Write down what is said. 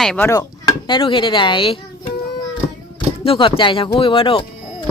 ให้บ่ดุได้ลูกเฮ็ดได้ได ลูกขอบใจชาวคู่อยู่บ่ดุ